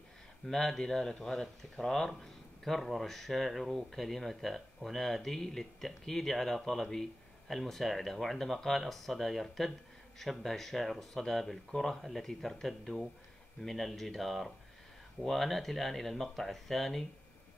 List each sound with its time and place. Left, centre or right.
0.5 s speech: centre